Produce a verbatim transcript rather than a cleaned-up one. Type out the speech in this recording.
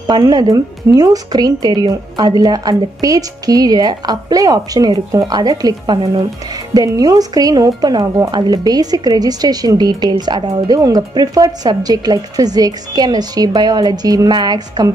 பண்ணதும் new screen தெரியும். அதில் அந்த பேஜ் கீழே அப்ளை ஆப்ஷன் இருக்கும், அதை கிளிக் பண்ணணும். தென் new screen open ஆகும். அதில் பேசிக் ரெஜிஸ்ட்ரேஷன் டீட்டெயில்ஸ், அதாவது உங்கள் preferred subject like physics, chemistry, biology, maths,